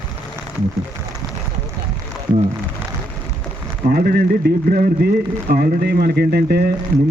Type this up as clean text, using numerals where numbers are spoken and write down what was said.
Okay. Already అండి deep డ్రైవర్ది already మనకి ఏంటంటే ముందు.